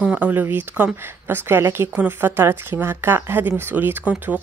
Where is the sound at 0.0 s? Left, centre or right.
Right.